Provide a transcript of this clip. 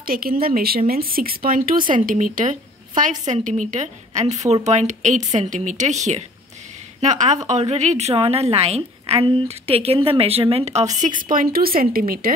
Taken the measurements 6.2 cm, 5 cm and 4.8 cm here. Now I've already drawn a line and taken the measurement of 6.2 cm.